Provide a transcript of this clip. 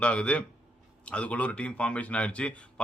உண்டாகுது. அதுக்குள்ள ஒரு டீம் ஃபார்மேஷன் ஆயிடுச்சு.